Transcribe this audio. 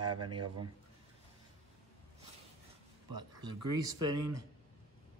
Have any of them. But there's a grease fitting.